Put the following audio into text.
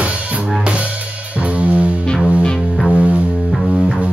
(no speech)